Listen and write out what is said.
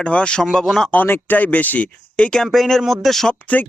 হওয়ার সম্ভাবনা অনেকটাই বেশি। এই ক্যাম্পেইনের মধ্যে সবথেকে।